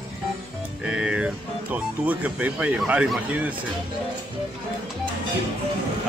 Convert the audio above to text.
Tuve que pedir para llevar, imagínense.